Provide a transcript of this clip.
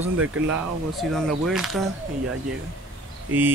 Pasan de aquel lado, así dan la vuelta y ya llegan. Y